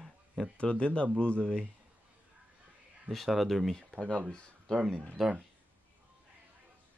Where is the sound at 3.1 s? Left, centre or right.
Centre.